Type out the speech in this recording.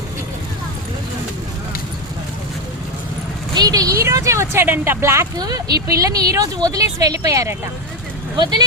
వీడు ఈ రోజే వచ్చాడంట బ్లాక్. ఈ పిల్లని ఈ రోజు వదిలేసి వెళ్ళిపోయారట. వదిలే.